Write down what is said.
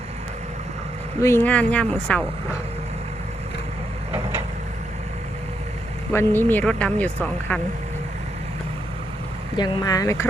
ลุยงานยามมื้อเช้า วันนี้มีรถดำอยู่สองคัน ยังมาไม่ครบ